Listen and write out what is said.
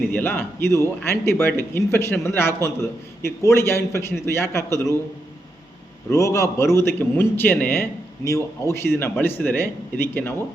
ಇದೆಯಲ್ಲ, ಇದು antibiotic. Infection ಬಂದರೆ ಹಾಕುವಂಥದ್ದು. ಈ ಕೋಳಿಗೆ ಯಾವ ಇನ್ಫೆಕ್ಷನ್ ಇತ್ತು, ಯಾಕೆ ಹಾಕಿದ್ರು? ರೋಗ ಬರುವುದಕ್ಕೆ ಮುಂಚೆಯೇ ನೀವು ಔಷಧಿನ ಬಳಸಿದರೆ ಇದಕ್ಕೆ ನಾವು.